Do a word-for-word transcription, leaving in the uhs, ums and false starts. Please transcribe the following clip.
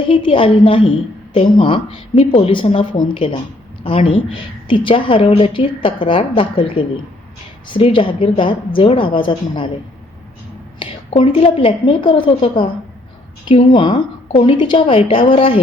ती आली नाही तेव्हा मी पोलिसांना फोन केला आणि तिच्या हरवल्याची तक्रार दाखल केली. श्री जहागीरदार जड आवाजात म्हणाले. कोणी तिला ब्लॅकमेल करत होतं का? किंवा कोणी तिच्या वाईटावर आहे?